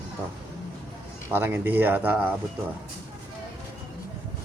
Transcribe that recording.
Ito. Parang hindi yata aabot to ah.